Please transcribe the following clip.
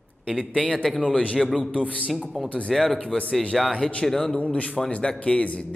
Ele tem a tecnologia Bluetooth 5.0 que você já retirando um dos fones da case,